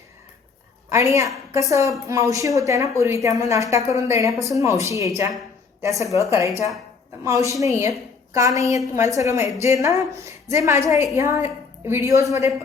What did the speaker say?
आणि कसं मावशी होत्या ना पूर्वी, त्यामुळे नाश्ता करून देण्यापासून मावशी यायच्या, त्या सगळं करायच्या. मावशी नाही आहेत, का नाही आहेत तुम्हाला सगळं माहीत. जे माझ्या ह्या व्हिडिओजमध्ये.